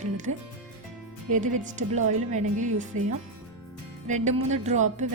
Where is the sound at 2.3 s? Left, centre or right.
Centre.